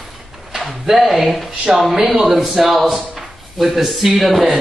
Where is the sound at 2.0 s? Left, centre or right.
Right.